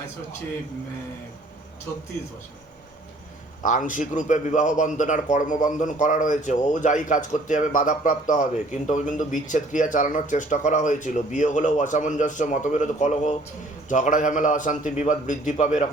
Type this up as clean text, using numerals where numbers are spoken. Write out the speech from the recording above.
বয়স হচ্ছে 36 বছর। আংশিক রূপে বিবাহ বন্ধন আর কর্মবন্ধন করা রয়েছে। ও যাই কাজ করতে যাবে বাধাপ্রাপ্ত হবে, কিন্তু ওকে কিন্তু বিচ্ছেদ ক্রিয়া চালানোর চেষ্টা করা হয়েছিল। বিয়ে হলেও অসামঞ্জস্য, মতবিরোধ, কলহ, ঝগড়া, ঝামেলা, অশান্তি, বিবাদ বৃদ্ধি পাবে, এরকম।